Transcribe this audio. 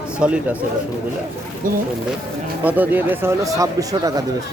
Solid আছে রসুনগুলো, সুন্দর। কত দিয়ে বেচা হলো? 2600 টাকা দিয়ে।